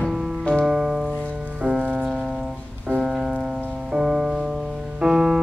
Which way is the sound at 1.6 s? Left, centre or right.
Right.